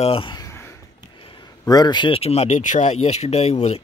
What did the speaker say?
Rudder system, I did try it yesterday with it.